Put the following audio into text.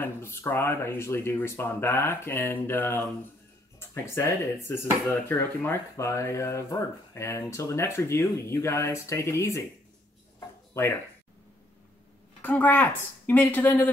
And subscribe. I usually do respond back. And like I said, this is the Karaoke Mic by Vergv. And until the next review, you guys take it easy. Later. Congrats! You made it to the end of the